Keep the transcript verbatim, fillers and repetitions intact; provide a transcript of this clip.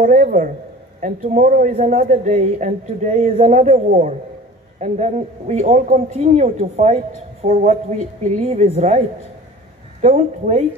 Forever. And tomorrow is another day, and today is another war. And then we all continue to fight for what we believe is right. Don't wait.